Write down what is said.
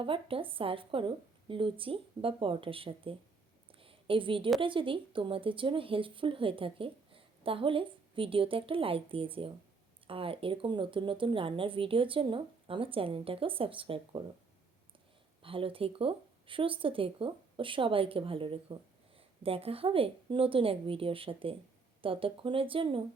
খাবারটা সার্ভ করো লুচি বা পরোটার সাথে। এই ভিডিওটা যদি তোমাদের জন্য হেল্পফুল হয়ে থাকে তাহলে ভিডিওতে একটা লাইক দিয়ে যেও, আর এরকম নতুন নতুন রান্নার ভিডিওর জন্য আমার চ্যানেলটাকেও সাবস্ক্রাইব করো। ভালো থেকো, সুস্থ থেকো ও সবাইকে ভালো রেখো। দেখা হবে নতুন এক ভিডিওর সাথে। ততক্ষণের জন্য।